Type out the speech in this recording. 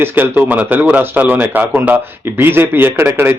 తీసుకెళ్తూ మన తెలుగు రాష్ట్రాల్లోనే కాకుండా ఈ బీజేపీ ఎక్కడెక్కడైతే